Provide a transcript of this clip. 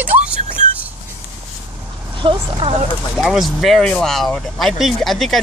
That was very loud. I think I.